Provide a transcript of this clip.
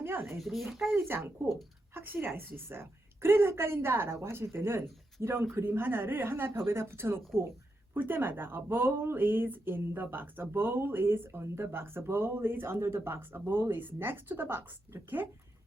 하면 애들이 헷갈리지 않고 확실히 알 수 있어요. 그래도 헷갈린다라고 하실 때는 이런 그림 하나를 하나 벽에다 붙여놓고 볼 때마다 "A ball is in the box, a ball is on the box, a ball is under the box, a ball is next to the box" 이렇게.